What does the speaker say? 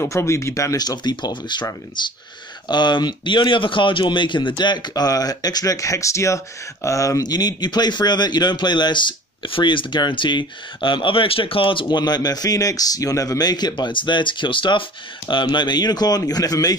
It'll probably be banished of the Pot of Extravagance. The only other card you'll make in the deck, extra deck Hextia. You play 3 of it, you don't play less. 3 is the guarantee. Other extra deck cards, 1 Nightmare Phoenix, you'll never make it, but it's there to kill stuff. Nightmare Unicorn, you'll never make